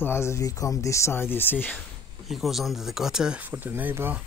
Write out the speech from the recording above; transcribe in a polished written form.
So as we come this side, you see, it goes under the gutter for the neighbor.